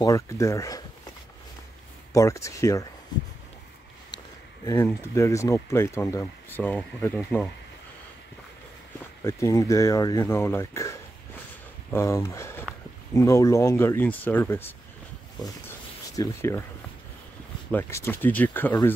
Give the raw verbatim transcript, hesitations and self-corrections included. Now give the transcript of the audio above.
Parked there, parked here, and there is no plate on them, so I don't know. I think they are, you know, like um, no longer in service, but still here, like strategic.